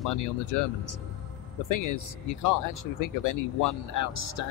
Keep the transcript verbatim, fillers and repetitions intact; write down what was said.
Money on the Germans. The thing is, you can't actually think of any one outstanding.